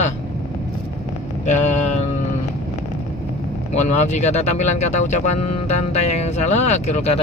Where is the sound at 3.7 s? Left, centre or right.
Left.